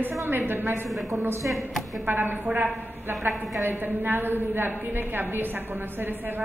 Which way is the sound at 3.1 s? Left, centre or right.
Right.